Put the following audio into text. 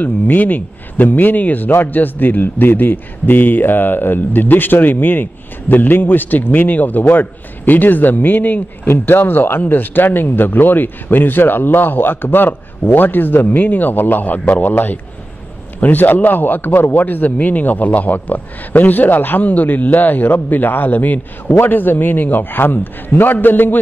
Meaning. The meaning is not just the dictionary meaning, the linguistic meaning of the word. It is the meaning in terms of understanding the glory. When you said Allahu Akbar, what is the meaning of Allahu Akbar? Wallahi. When you say Allahu Akbar, what is the meaning of Allahu Akbar? When you said Alhamdulillahi Rabbil Alameen, what is the meaning of Hamd? Not the linguistic.